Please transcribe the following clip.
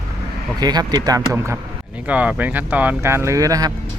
โอเคครับติดตามชมครับ อันนี้ก็เป็นขั้นตอนการรื้อนะครับ